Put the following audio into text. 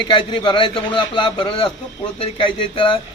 काहीतरी बरळायचं म्हणून आपला बरळत असतो, कुठंतरी काहीतरी त्याला.